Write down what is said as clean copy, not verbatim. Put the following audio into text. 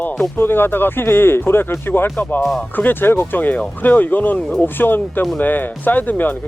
Off-roading 하다가 휠이 돌에 긁히고 할까봐 그게 제일 걱정이에요. 그래요. 이거는 옵션 때문에 사이드면.